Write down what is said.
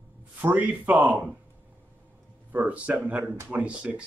Free phone for $726.